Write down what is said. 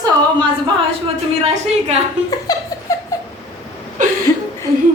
हो, माझं भावाशिवाय तुम्ही राहशील का?